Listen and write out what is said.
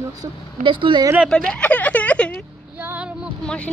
Destul de repede. Iar mă, cu mașina.